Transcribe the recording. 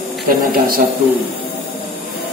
Dan ada satu.